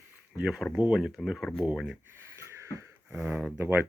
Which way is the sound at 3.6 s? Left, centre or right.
Right.